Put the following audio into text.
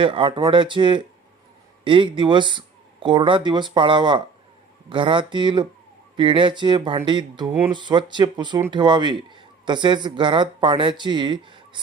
आठवड्याचे एक दिवस कोरडा दिवस पाळावा. घरातील पिण्याचे भांडी धुवून स्वच्छ पुसून ठेवावी. तसेच घरात पाण्याची.